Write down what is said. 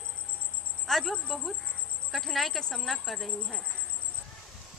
आज वह बहुत कठिनाई का सामना कर रही हैं।